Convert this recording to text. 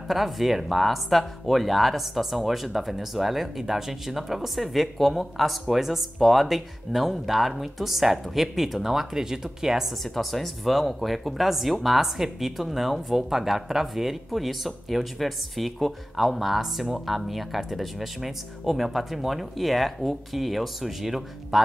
Para ver, basta olhar a situação hoje da Venezuela e da Argentina para você ver como as coisas podem não dar muito certo. Repito, não acredito que essas situações vão ocorrer com o Brasil, mas repito, não vou pagar para ver e por isso eu diversifico ao máximo a minha carteira de investimentos, o meu patrimônio, e é o que eu sugiro para